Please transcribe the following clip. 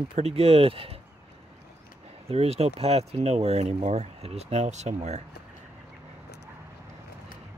Pretty good. There is no path to nowhere anymore. It is now somewhere.